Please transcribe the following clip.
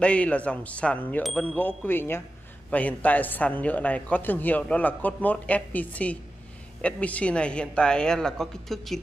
Đây là dòng sàn nhựa vân gỗ quý vị nhé. Và hiện tại sàn nhựa này có thương hiệu đó là Cosmos SPC. SPC này hiện tại là có kích thước chi.